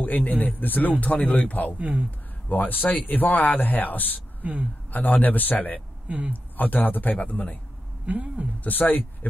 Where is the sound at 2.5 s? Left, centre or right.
Left.